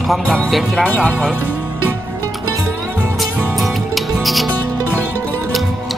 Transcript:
ខំដាក់ម្ទេសច្រើនអត់ហើយ។